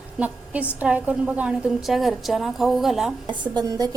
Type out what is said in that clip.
नक्कीच ट्राय करून बघा आणि तुमच्या घरच्यांना खाऊ घाला. गॅस बंद.